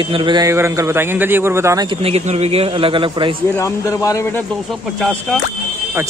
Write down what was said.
कितने रुपए का एक बार अंकल बताएंगे। अंकल जी एक बार बताना कितने कितने रुपए के अलग अलग प्राइस। ये राम दरबार है बेटा 250 का। अच्छा।